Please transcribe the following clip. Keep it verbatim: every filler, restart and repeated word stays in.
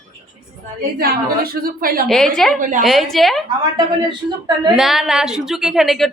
এই যে আমি তাহলে সুযোগ পাইলাম। এই যে, এই যে। আমারটা বলে সুযোগটা লই। না না, সুযোগ এখানে কেউ।